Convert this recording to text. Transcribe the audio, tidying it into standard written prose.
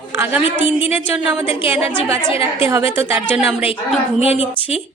আগামী 3 দিনের জন্য আমাদেরকে এনার্জি বাঁচিয়ে রাখতে হবে, তো তার জন্য আমরা একটু ঘুমিয়ে নিচ্ছি।